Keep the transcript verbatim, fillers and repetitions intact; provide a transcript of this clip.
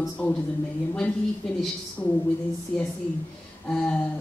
Months older than me, and when he finished school with his C S E uh,